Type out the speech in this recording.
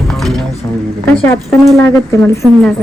कशी आत्ता नाही लागत ते मला संध्याकाळी.